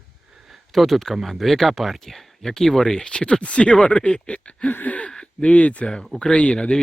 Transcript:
Хто тут командує? Яка партія? Які вори? Чи тут всі вори? Дивіться, Україна, дивіться.